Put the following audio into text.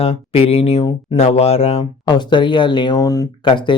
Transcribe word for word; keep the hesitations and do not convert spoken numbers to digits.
Pirineu, Navarra, Austria, Leon, Castilla.